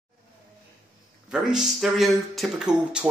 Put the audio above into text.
Very stereotypical toy.